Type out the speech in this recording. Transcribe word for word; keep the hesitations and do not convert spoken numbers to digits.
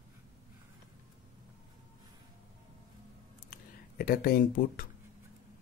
এটা একটা ইনপুট।